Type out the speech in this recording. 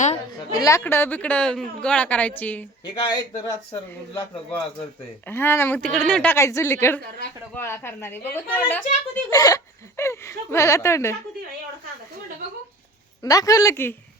लाकडं बिकडं गोळा करायची. हे काय तर रात सर लाकडं गोळा करतोय. हा ना, मग तिकडे नेऊन टाकायची चुलीकड. लाकडं गोळा करणारे बघू तोंड. बघा तोंड. दाखवलं की.